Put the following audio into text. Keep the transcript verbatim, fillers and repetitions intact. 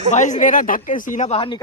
भाई मेरा धक्के सीना बाहर निकल।